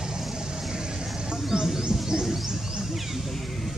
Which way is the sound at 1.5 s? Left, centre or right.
Right.